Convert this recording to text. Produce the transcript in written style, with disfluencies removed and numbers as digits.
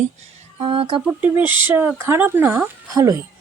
কাপড়টি বেশ খারাপ না, ভালোই।